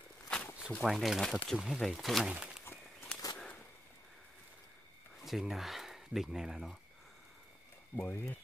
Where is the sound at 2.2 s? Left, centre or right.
Centre.